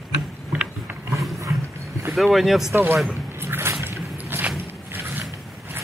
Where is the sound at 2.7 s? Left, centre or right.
Right.